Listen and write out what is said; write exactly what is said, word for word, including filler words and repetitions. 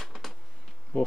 På.